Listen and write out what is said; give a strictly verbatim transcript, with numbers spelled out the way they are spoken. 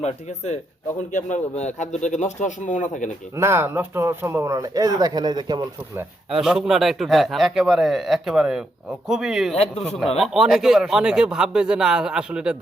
ঠিক আছে, তখন কি আপনার আহ, খাদ্যটাকে নষ্ট হওয়ার সম্ভাবনা থাকে নাকি? না, নষ্ট হওয়ার সম্ভাবনা নেই। এই যে দেখেন, এই যে কেমন শুকনা। এবার শুকনাটা একটু হ্যাঁ, দেখান। একেবারে একেবারে খুবই একদম শুকনা না? একেবারে শুকনা। অনেকে অনেকে ভাববে যে না, আসলে এটা।